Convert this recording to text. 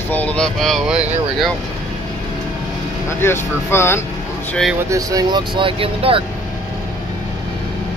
Fold it up out of the way. There we go. Now just for fun, I'll show you what this thing looks like in the dark.